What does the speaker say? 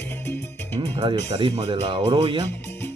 Radio Carisma de la Oroya.